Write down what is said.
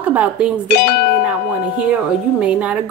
About things that we may not want to hear or you may not agree.